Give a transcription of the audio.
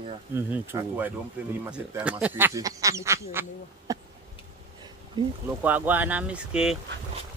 Yeah. Mm-hmm, true. That's why dumpling him a take time and screeching. Look what go on, Miss K.